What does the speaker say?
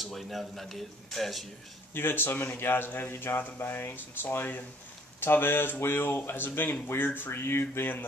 Away now than I did in past years. You've had so many guys ahead of you, Jonathan Banks and Slay and Tavez, Will. Has it been weird for you being